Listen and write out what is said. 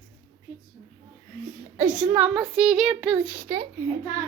Piç mi? Işınlanma sihiri yapıyoruz işte. Tamam.